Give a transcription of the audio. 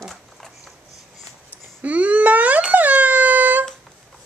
Mama!